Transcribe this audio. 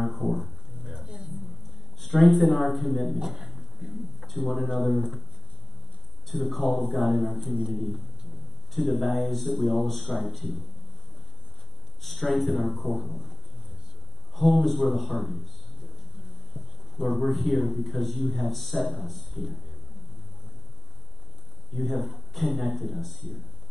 Core. Yes. Strengthen our commitment to one another, to the call of God in our community, to the values that we all ascribe to. Strengthen our core, Lord. Home is where the heart is. Lord, we're here because you have set us here. You have connected us here.